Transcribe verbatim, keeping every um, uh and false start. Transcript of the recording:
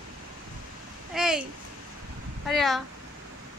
Hey, Arya.